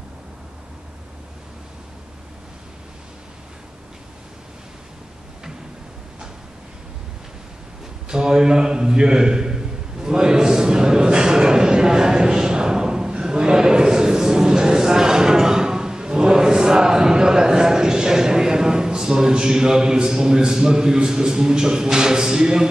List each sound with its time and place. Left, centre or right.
8.1 s a man's voice: centre